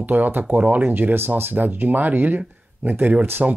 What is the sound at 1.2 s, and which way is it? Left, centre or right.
Speech, right.